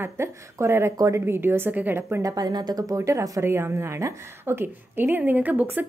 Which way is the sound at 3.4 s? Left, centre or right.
Right.